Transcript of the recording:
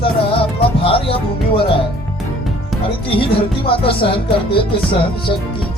आपला भार या भूमीवर आहे आणि तीही धरती माता सहन करते. ते सहन शक्ती.